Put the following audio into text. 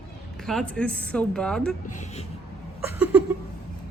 Cat is so bad.